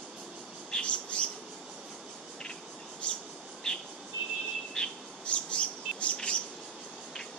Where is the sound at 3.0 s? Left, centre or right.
Left.